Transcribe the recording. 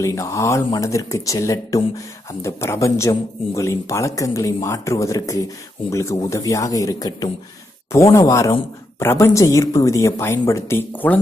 உங்களின் ஆழ் மனதிற்கு செல்லட்டும். அந்த பிரபஞ்சம் உங்களின் பழக்கங்களை மாற்றுவதற்கு உங்களுக்கு உதவியாக இருக்கட்டும். போன வாரம் பிரபஞ்ச ஈர்ப்பு விதியை பயன்படுத்தி